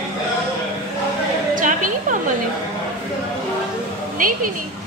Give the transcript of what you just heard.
चाय पीनी पापा ने? नहीं पीनी।